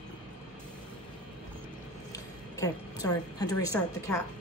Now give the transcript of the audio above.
Okay, sorry, had to restart the cat.